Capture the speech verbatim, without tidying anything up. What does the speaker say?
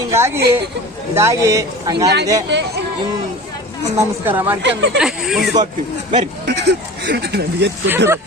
ಹಿಂಗಾಗಿ ಇದಾಗಿ ಹಂಗಾಗಿದೆ. ನಿಮ್ ಒಂದ್ ನಮಸ್ಕಾರ ಮಾಡ್ಕೊಂಡು ಮುಂದಕ್ಕೆ ಹೋಗ್ತೀವಿ, ಬರ್ರಿ. ನಮಗೆ.